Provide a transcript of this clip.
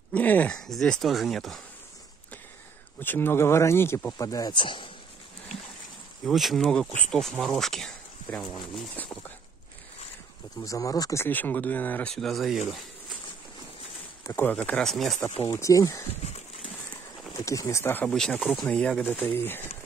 Не, здесь тоже нету. Очень много вороники попадается. И очень много кустов морожки. Прям вон, видите, сколько. Вот за морожкой в следующем году я, наверное, сюда заеду. Такое как раз место полутень. В таких местах обычно крупные ягоды-то и